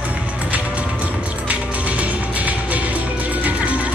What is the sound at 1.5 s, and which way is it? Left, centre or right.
Music, right.